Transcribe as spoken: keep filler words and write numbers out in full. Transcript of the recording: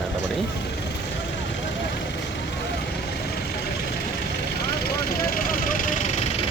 అంట మరి.